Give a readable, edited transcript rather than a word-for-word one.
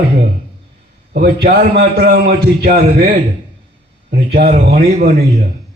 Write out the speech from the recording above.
છે. હવે ચાર માત્રામાંથી ચાર વેદ અને ચાર વાણી બની છે.